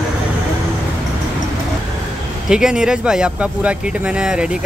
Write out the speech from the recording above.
ठीक है नीरज भाई, आपका पूरा किट मैंने रेडी।